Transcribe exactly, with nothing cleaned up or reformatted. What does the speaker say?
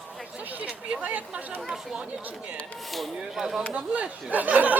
Coś się śpiewa, jak Marzanna płonie, czy nie? Płonie Marzanna w lesie.